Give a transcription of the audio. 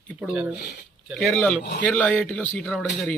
ఇప్పుడు కేరళ ఐఐటిలో సీట్ రావడం జరిగింది.